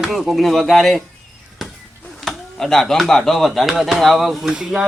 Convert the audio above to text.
કોકને વગાડે. આ દાઢો ને બાઢો વધારે વધારે આવા સુનતી જાય.